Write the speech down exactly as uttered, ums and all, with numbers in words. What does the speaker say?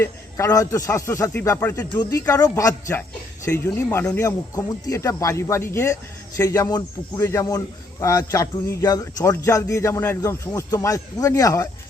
কারো হয়তো স্বাস্থ্যসাথী ব্যাপার আছে, যদি কারো বাদ যায়, সেই জন্যই মাননীয় মুখ্যমন্ত্রী এটা বাড়ি বাড়ি গিয়ে সেই যেমন পুকুরে যেমন চাটুনি জাল, চটজাল দিয়ে যেমন একদম সমস্ত মাছ তুলে নেওয়া হয়।